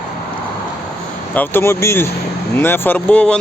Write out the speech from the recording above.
Автомобіль не фарбований.